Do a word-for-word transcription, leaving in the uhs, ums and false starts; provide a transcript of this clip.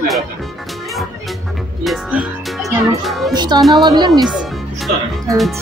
Tamam. Üç tane alabilir miyiz? Üç tane mi? Evet.